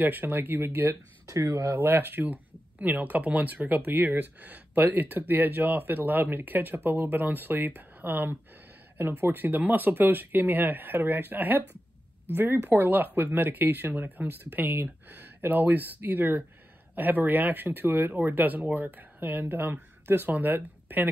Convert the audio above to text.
Injection like you would get to last you, you know, a couple months or a couple years, but it took the edge off. It allowed me to catch up a little bit on sleep. And unfortunately, the muscle pills she gave me had a reaction. I have very poor luck with medication when it comes to pain. It always either I have a reaction to it or it doesn't work. And this one, that panic